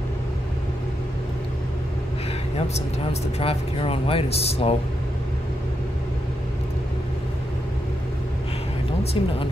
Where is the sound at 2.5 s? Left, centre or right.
Left.